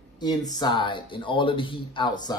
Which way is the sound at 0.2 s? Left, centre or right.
Centre.